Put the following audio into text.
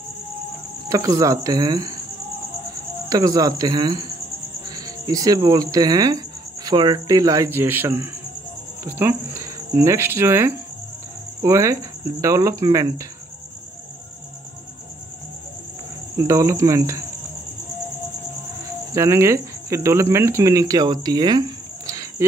तक जाते हैं, इसे बोलते हैं फर्टिलाइजेशन। दोस्तों नेक्स्ट जो है वो है डेवलपमेंट। डेवलपमेंट जानेंगे कि डेवलपमेंट की मीनिंग क्या होती है।